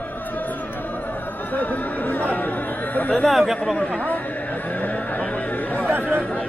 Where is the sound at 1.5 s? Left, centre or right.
Left.